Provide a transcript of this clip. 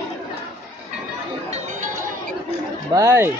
Bye.